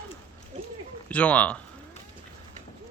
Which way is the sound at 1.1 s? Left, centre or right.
Centre.